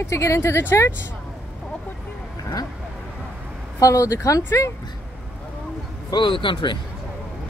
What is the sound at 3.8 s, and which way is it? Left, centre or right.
Speech, left.